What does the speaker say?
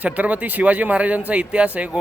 छत्रपती शिवाजी महाराजांचा इतिहास आहे.